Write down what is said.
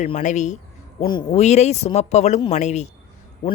மனைவி, உன் உயிரை சுமப்பவளும் மனைவி.